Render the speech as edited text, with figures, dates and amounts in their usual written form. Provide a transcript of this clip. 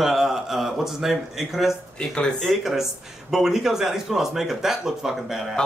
What's his name? Ikaris? Ikaris. Ikaris. But when he comes out and he's putting on his makeup, that looked fucking badass. I